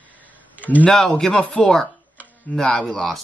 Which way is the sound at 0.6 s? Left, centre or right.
Left.